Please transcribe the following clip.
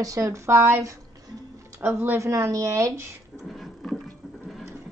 Episode 5 of Living on the Edge.